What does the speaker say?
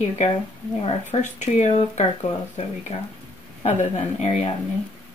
Hugo. They were our first trio of gargoyles that we got, other than Ariadne.